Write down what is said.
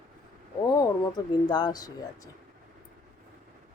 ও ওর মতো বিন্দাস শুয়ে আছে।